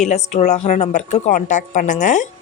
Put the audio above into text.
கீழே ஸ்க்ரோல் ஆகிற நம்பருக்கு காண்டாக்ட் பண்ணுங்கள்.